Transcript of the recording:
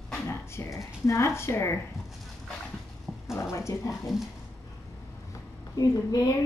Not sure. Not sure about what just happened. Here's a very